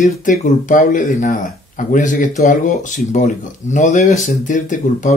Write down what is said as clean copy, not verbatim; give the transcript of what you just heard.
Culpable de nada. Acuérdense que esto es algo simbólico. No debes sentirte culpable.